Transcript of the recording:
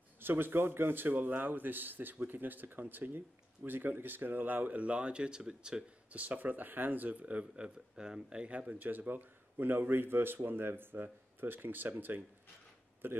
So was God going to allow this wickedness to continue? Was he just going to allow Elijah to suffer at the hands of Ahab and Jezebel? Well, no, read verse 1 there of 1 Kings 17. That